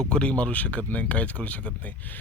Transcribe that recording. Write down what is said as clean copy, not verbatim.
डुक्करही मारू शकत नाही, काहीच करू शकत नाही.